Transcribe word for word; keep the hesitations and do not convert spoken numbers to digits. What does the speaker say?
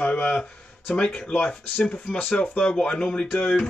So uh, to make life simple for myself though, what I normally do,